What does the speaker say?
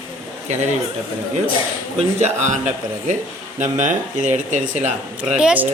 கிளறி விட்ட பிறகு கொஞ்சம் ஆண்ட பிறகு நம்ம இதை எடுத்து என்ன செய்யலாம்? ப்ரெட்டு.